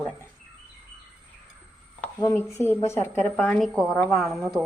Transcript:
അപ്പോൾ മിക്സ് ചെയ്യുമ്പോൾ ശർക്കര പാനി കുറവാണെന്ന് തോന്നുന്നു.